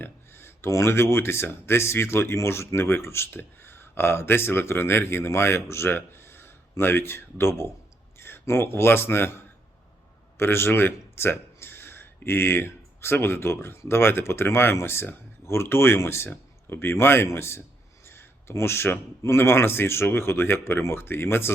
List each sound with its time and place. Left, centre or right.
0.0 s a man's voice: left